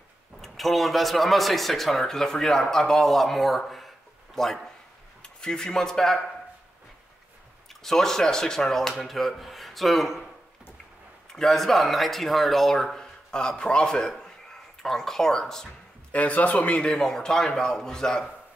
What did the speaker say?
Total investment, I'm gonna say 600 because I forget I bought a lot more like a few months back. So let's just add $600 into it. So guys, it's about a $1,900 profit on cards. And so that's what me and Davon were talking about, was that.